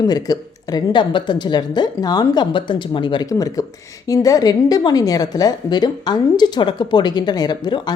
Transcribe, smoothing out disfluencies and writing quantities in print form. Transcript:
இருக்குது. 2:55லேருந்து 4:55 மணி வரைக்கும் இருக்குது. இந்த 2 மணி நேரத்தில் வெறும் 5 சொடக்கு போடுகின்ற நேரம், வெறும்.